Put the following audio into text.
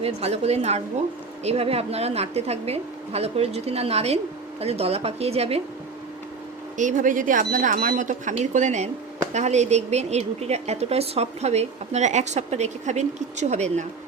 এবার ভালো করে নাড়বো। এইভাবে আপনারা নাড়তে থাকবেন, ভালো করে যদি না নাড়েন তাহলে দলা পাকিয়ে যাবে। এইভাবে যদি আপনারা আমার মতো খামির করে নেন তাহলে দেখবেন এই রুটিটা এতটাই সফট হবে, আপনারা এক সপ্তাহ রেখে খাবেন, কিচ্ছু হবে না।